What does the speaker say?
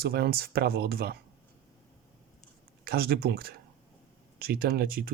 Przesuwając w prawo o 2. Każdy punkt. Czyli ten leci tu.